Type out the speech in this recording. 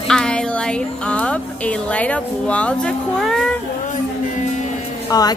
I light up a light up wall decor. Oh, I